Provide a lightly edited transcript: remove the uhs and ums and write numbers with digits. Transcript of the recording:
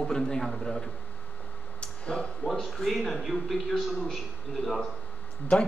Openen en gaan gebruiken. Ja, one screen and you pick your solution, inderdaad. Dank.